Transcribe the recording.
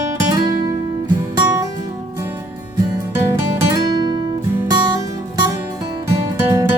(no speech)